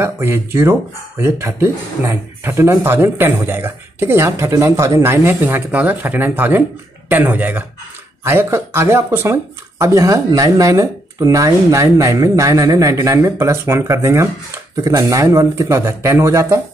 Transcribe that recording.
और ये 0 और ये 39, 39,010 हो जाएगा। ठीक है, यहाँ 39,009 है तो यहाँ कितना हो जाएगा, 39,010 हो जाएगा। आया आ गया आपको समझ। अब यहाँ 9 9 है तो 9 9 9 में 999 में +1 कर देंगे हम, तो कितना 9 1 कितना होता है, 10 हो जाता है।